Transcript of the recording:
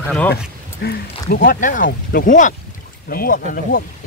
ເນາະ. ລູກອອດນະ ເອົາ ລູກຮວກ ລູກຮວກ ລູກຮວກ.